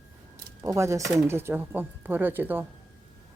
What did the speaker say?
뽑아져서 이제 조금 벌어지도.